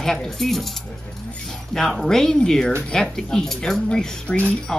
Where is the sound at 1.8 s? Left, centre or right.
Centre.